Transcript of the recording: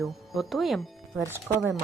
Готуємо вершкове.